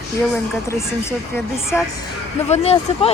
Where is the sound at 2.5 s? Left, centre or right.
Centre.